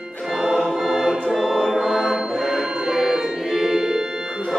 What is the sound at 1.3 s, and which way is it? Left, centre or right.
Music, centre.